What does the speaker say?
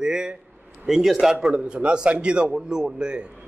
எங்கே ஸ்டார்ட் பண்ணுதுன்னு சொன்னால் சங்கீதம் 1:1.